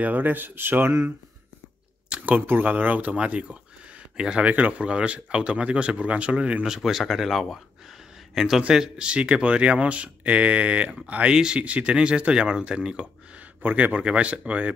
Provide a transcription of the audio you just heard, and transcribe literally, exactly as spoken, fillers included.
Radiadores son con purgador automático. Ya sabéis que los purgadores automáticos se purgan solos y no se puede sacar el agua. Entonces sí que podríamos, eh, ahí si, si tenéis esto, llamar a un técnico. ¿Por qué? Porque vais, eh,